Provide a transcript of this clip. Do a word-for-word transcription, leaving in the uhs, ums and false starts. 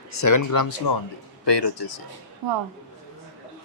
Seven గ్రామ్స్లో ఉంది pair వచ్చేసి. Wow.